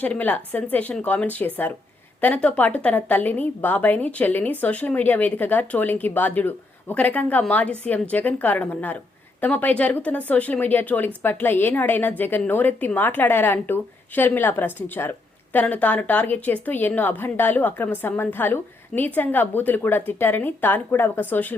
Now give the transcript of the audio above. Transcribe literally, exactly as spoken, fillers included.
Sharmila sensation comments చేశారు. తనతో పాటు తన తల్లిని, బాబాయిని, చెల్లిని సోషల్ మీడియా వేదికగా ట్రోలింగ్ కి బాధ్యుడు ఒక రకంగా మాజీ సీఎం జగన్ కారణమన్నారు. తమపై జరుగుతున్న social media trollings పట్ల ఏనాడైనా జగన్ నోరెత్తి మాట్లాడారా అంటూ షర్మిల ప్రశ్నించారు. తనను తాను టార్గెట్ చేస్తూ ఎన్నో అభండాలు, అక్రమ సంబంధాలు, నీచంగా బూతులు కూడా తిట్టారని, తాను కూడా ఒక సోషల్.